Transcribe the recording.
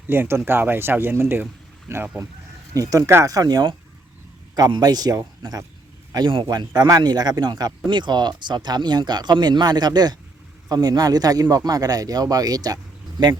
เลี้ยงต้นกล้าไว้เช้าเย็นเหมือนเดิมนะครับผมนี่ต้นกล้าข้าวเหนียว ก่ำใบเขียวนะครับอายุ 6 วันประมาณนี้แหละครับพี่น้องครับมีขอสอบถามอีหยังกะคอมเมนต์มาด้วยครับเด้อ คอมเมนต์มาหรือทัก inbox มาก็ได้เดี๋ยวบ่าวเอจะแบ่ง